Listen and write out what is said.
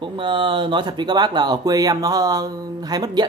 Cũng nói thật với các bác là ở quê em nó hay mất điện.